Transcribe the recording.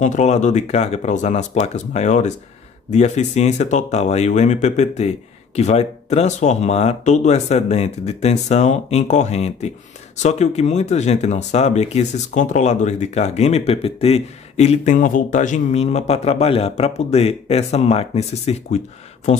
Controlador de carga para usar nas placas maiores de eficiência total, aí o MPPT, que vai transformar todo o excedente de tensão em corrente. Só que o que muita gente não sabe é que esses controladores de carga MPPT, ele tem uma voltagem mínima para trabalhar, para poder essa máquina, esse circuito